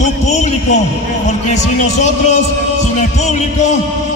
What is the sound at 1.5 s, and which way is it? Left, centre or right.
Speech, left.